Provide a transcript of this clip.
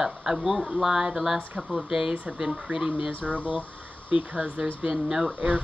I won't lie, the last couple of days have been pretty miserable because there's been no air.